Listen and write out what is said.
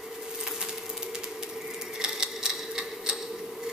(no speech)